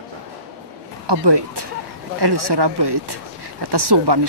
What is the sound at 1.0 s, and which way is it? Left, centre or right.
Speech, right.